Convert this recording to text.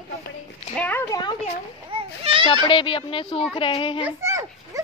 कपड़े भी अपने सूख रहे हैं।